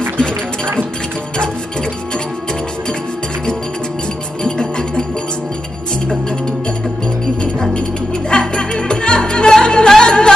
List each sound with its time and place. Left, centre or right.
4.4 s music: left
8.3 s music: left